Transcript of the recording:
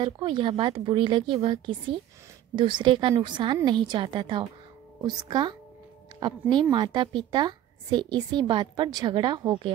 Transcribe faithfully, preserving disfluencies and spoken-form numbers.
को यह बात बुरी लगी। वह किसी दूसरे का नुकसान नहीं चाहता था। उसका अपने माता पिता से इसी बात पर झगड़ा हो गया।